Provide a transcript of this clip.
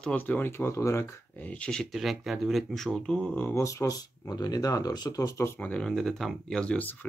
Volt ve 12 volt olarak çeşitli renklerde üretmiş olduğu Vosvos modeli, daha doğrusu Tostos modeli. Önde de tam yazıyor 0.